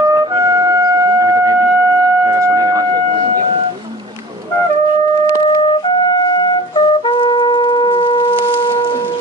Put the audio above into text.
A mí también, tío. La gasolina, macho.